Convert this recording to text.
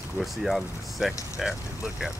We'll see y'all in a second. Damn, look at